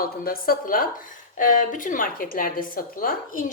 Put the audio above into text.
Altında satılan, bütün marketlerde satılan ince.